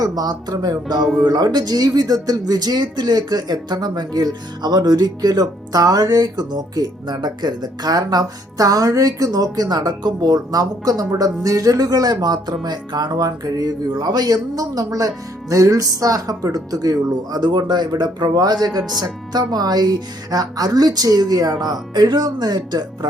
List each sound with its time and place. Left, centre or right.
0.0 s speech: right
0.9 s speech: centre
1.2 s speech: right